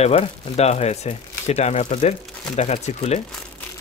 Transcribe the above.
এবার দেওয়া হয়েছে, সেটা আমি আপনাদের দেখাচ্ছি খুলে।